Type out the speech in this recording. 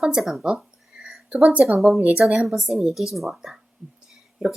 번째 방법. 두 번째 방법은 예전에 한번 쌤이 얘기해 준 것 같아. 이렇게.